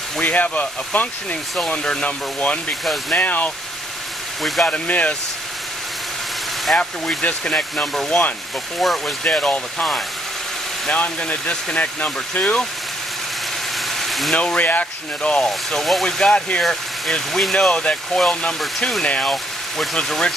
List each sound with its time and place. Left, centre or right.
0.2 s speech: left
2.8 s speech: centre
3.2 s speech: left
4.4 s speech: centre
4.6 s speech: centre
6.8 s speech: centre
9.2 s speech: centre
10.9 s speech: centre
13.9 s vehicle: centre
14.3 s speech: centre
15.4 s speech: centre